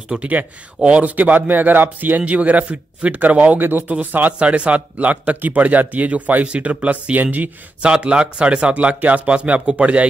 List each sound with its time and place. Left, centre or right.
0.2 s speech: right
3.5 s speech: right
4.0 s speech: right
4.3 s speech: right
7.2 s speech: right
7.8 s speech: right